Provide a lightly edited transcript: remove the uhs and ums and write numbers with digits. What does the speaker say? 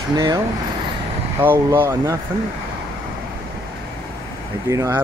Now, whole lot of nothing. They do not have.